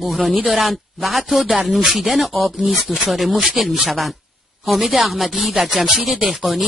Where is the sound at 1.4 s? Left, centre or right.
Centre.